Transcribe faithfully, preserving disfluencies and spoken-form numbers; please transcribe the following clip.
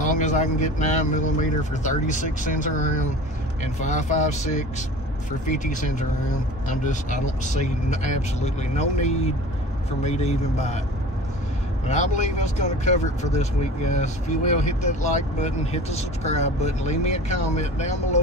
Long as I can get nine millimeter for thirty-six cents a round and five five six for fifty cents a round, I'm just, I don't see absolutely no need for me to even buy it. But I believe that's gonna cover it for this week, guys. If you will, hit that like button, hit the subscribe button, leave me a comment down below.